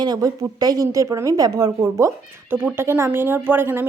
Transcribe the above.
নেবো, ওই পুরটাই কিন্তু এরপর আমি ব্যবহার করব। তো পুরটাকে নামিয়ে নেওয়ার পর এখানে আমি